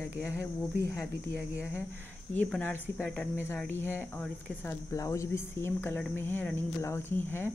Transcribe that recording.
गया है, वो भी हैवी दिया गया है। ये बनारसी पैटर्न में साड़ी है और इसके साथ ब्लाउज भी सेम कलर में है, रनिंग ब्लाउज ही है।